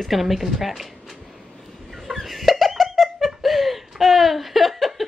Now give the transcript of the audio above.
It's gonna make them crack.